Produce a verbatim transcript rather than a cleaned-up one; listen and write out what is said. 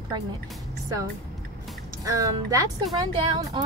Pregnant. So um, that's the rundown on.